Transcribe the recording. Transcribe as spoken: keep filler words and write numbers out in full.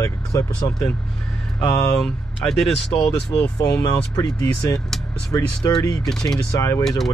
Like a clip or something. Um, I did install this little phone mount. It's pretty decent. It's pretty sturdy. You could change it sideways or whatever.